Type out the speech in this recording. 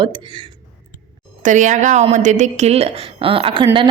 तर या गावामध्ये देखील अखंड.